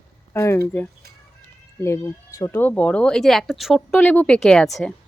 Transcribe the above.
এই যে লেবু, ছোট বড়, এই যে একটা ছোট্ট লেবু পেকে আছে।